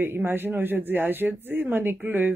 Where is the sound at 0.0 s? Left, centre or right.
Right.